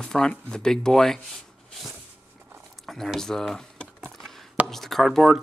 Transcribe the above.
Front, the big boy. And there's the cardboard.